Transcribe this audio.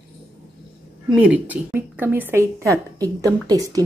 मिरची. कमीत कमी साहित्यात एकदम टेस्टी.